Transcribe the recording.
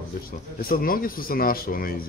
Odlično. E sad, mnogi su se našli u onoj izjavi.